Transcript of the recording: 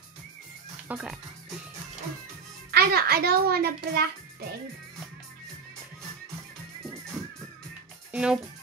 Okay. I don't want a black thing. Nope.